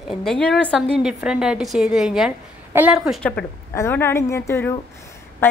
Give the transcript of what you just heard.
എന്തെങ്കിലും ഒരു something different ആയിട്ട് ചെയ്ത് കഴിഞ്ഞാൽ എല്ലാവർക്കും ഇഷ്ടപ്പെടും. അതുകൊണ്ടാണ് ഇങ്ങനത്തെ ഒരു.